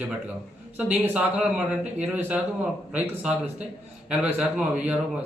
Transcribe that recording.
చేపట్టగలం. So దీనికి సహకారం అంటే 20% రైతులు సహకరిస్తే 80% మా విఆర్ఓ.